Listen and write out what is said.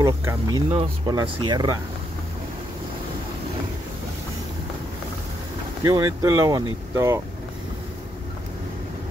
Los caminos por la sierra. Qué bonito es lo bonito.